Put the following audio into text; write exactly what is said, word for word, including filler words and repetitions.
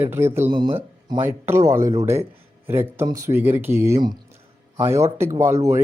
ഏട്രിയത്തിൽ നിന്ന് മൈട്രൽ വാൾവിലൂടെ രക്തം സ്വീകരിക്കുകയും അയോർട്ടിക് വാൾവ് വഴി.